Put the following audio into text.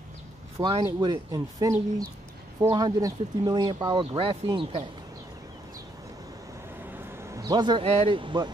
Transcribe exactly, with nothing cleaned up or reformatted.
Flying it with an Infinity four hundred fifty milliamp hour graphene pack. Buzzer added, but